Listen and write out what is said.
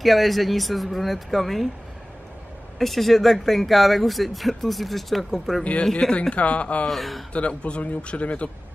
Ale žení se s brunetkami. Ještě, že je tak tenká, tak už tu si přečtu jako první. Je tenká a teda upozorňuji předem, je to.